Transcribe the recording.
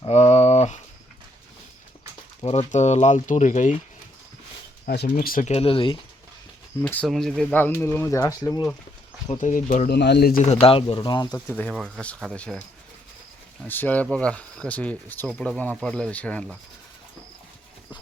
परत लाल तूर आहे काही, असे मिक्स केलेलं आहे. मिक्स म्हणजे ते डाळ मिलमध्ये असल्यामुळं होतं ते भरडून आले. जिथं डाळ भरडून आणतात तिथं. हे बघा कसं खाता शेळ्या. शेळ्या बघा कशी चोपडापणा पडलेला शेळ्यांना.